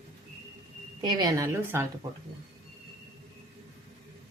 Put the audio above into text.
தேவையான அளவு சால்ட்டு போட்டுக்கலாம்.